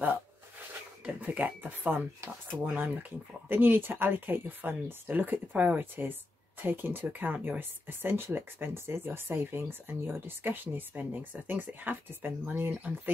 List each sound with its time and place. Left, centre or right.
1.0 s speech: right